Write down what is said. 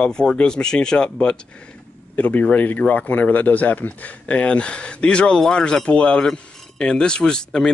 Before it goes to machine shop, but it'll be ready to rock whenever that does happen. And these are all the liners I pulled out of it. And this was, I mean,